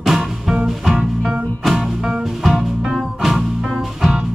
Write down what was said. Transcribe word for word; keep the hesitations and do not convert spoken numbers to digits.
(no speech)